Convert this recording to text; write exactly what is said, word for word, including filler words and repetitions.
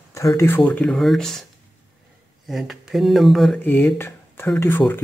thirty-four kilohertz, and pin number eight, thirty-four.